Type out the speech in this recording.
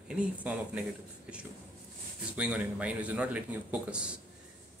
Any form of negative issue is going on in your mind, which is not letting you focus.